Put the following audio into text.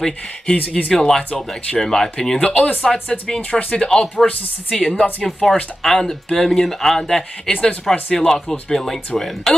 He's going to light it up next year, in my opinion. The other side said to be interested are Bristol City and Nottingham Forest and Birmingham, and it's no surprise to see a lot of clubs being linked to him. And